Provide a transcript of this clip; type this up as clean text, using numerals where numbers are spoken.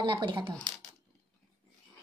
मैं आपको दिखाता हूँ।